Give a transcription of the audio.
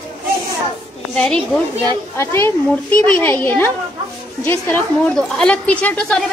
Very good. अरे मूर्ति भी है ये ना, जिस तरफ मोड़ दो अलग, पीछे हटो सारे।